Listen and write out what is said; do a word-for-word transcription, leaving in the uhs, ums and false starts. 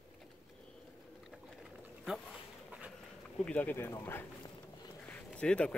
な、茎だけでええな、お前。贅沢。